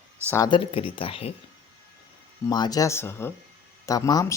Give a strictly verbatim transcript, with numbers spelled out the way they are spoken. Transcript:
सादर करीत आहे माझ्यासह तमाम.